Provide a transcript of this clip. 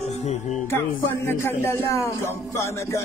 Kamfana kandalama. Kamfana.